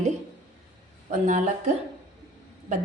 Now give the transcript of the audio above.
ಒಂದು 4.